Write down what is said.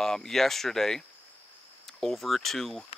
Yesterday over to